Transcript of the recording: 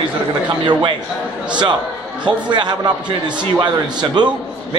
That are going to come your way. So hopefully I have an opportunity to see you either in Cebu,